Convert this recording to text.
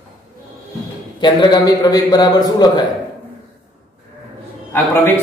કેન્દ્રગામી પ્રવેગ બરાબર શું લખાય? આ પ્રવેગ.